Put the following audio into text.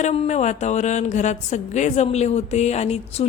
रम्य वातावरण, घरात सगळे जमले होते आणि.